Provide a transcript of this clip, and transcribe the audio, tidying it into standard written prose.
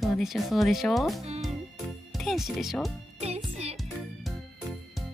そうでしょ、そうでしょ。うん。天使でしょ。天使。